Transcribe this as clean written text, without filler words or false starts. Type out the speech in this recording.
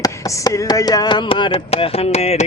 ছিল আমার প্রাণের।